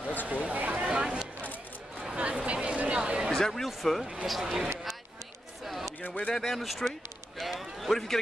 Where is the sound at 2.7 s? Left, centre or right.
Right.